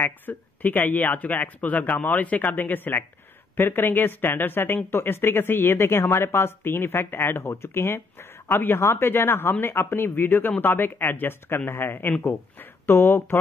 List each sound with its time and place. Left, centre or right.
0.0 s speech: left
8.5 s speech: left